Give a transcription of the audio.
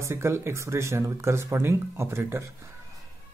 Classical expression with corresponding operator.